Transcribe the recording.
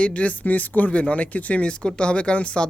এই dress miss করবেন, অনেক কিছুই মিস করতে হবে, কারণ।